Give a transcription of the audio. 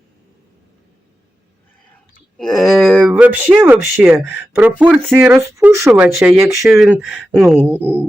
Вообще, пропорції розпушувача, якщо він, ну,